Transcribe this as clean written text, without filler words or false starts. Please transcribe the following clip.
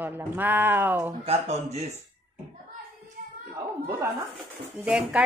Lamaw. Ang karton, jis. Oh, buta na. Hindi, ang.